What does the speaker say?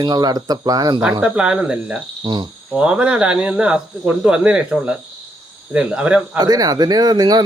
നിങ്ങളുടെ അടുത്ത പ്ലാൻ എന്താണ്? അടുത്ത പ്ലാൻ എന്നല്ല, ഓമന ഡാനിൽ നിന്ന് കൊണ്ടുവന്നതിന് ശേഷമുള്ള ഇതേ ഉള്ളൂ. അവരെ അതിന് നിങ്ങൾ.